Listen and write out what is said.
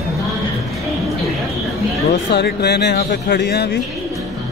बहुत सारी ट्रेनें यहाँ पे खड़ी हैं अभी।